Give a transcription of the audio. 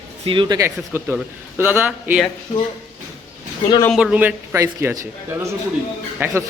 C ভিউটাকে access করতে পারবে। তো দাদা, এই 116 নম্বর রুমের প্রাইস কী আছে? 1320। 100।